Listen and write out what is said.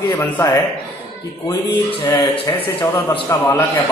ये मंशा है कि कोई भी 6 से 14 वर्ष का बालक या।